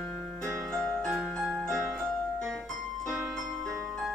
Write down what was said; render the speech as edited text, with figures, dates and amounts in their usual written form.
(no speech)